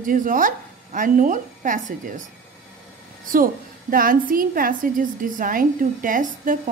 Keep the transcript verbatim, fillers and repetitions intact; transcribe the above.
Or unknown passages. So the unseen passage is designed to test the